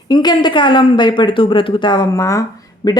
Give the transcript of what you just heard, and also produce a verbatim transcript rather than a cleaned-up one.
ఇంకెంతకాలం భయపెడుతూ బ్రతుకుతావమ్మా? బిడ్డ.